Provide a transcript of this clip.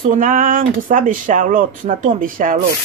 Sona ngusa be Charlotte, na tombe Charlotte.